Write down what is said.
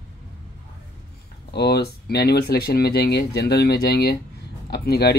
और manual selection में जाएंगे, जनरल में जाएंगे, अपनी गाड़ी।